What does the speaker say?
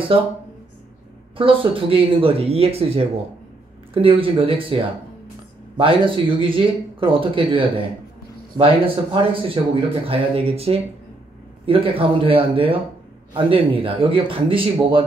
있어? 플러스 두 개 있는 거지. 2x제곱. 근데 여기 지금 몇 x야? 마이너스 6이지? 그럼 어떻게 해줘야 돼? 마이너스 8x제곱 이렇게 가야 되겠지? 이렇게 가면 돼요? 안 돼요? 안 됩니다. 여기에 반드시 뭐가